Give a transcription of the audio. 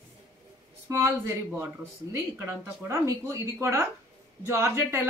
Small zari border వస్తుంది ఇక్కడంతా కూడా మీకు. ఇది కూడా జార్జెట్ ఎలా.